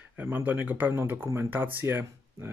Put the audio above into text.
Mam do niego pełną dokumentację.